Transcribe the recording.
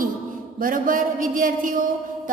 બરોબર વિદ્યાર્થીઓ? તો